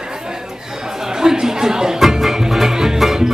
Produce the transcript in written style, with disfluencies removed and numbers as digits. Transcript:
We do that.